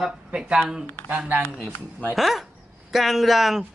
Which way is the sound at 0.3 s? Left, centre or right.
Centre.